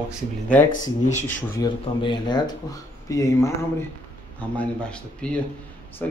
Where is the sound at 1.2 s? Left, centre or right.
Centre.